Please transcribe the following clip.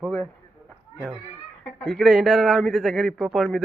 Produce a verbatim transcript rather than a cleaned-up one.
बघूया. हो. इकडे हिंडायला आम्ही त्याच्या घरी पप्पा आणि मी.